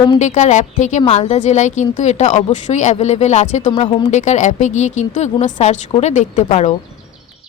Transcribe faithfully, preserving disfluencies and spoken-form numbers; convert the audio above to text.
Home decker app থেকে মালদা জেলায় কিন্তু এটা অবশ্যই অ্যাভেলেবেল আছে। তোমরা হোম ডেকার অ্যাপে গিয়ে কিন্তু এগুলো সার্চ করে দেখতে পারো।